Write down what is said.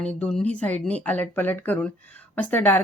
आणि दोन्ही साईडनी अलटपलट करून मस्त डार्क.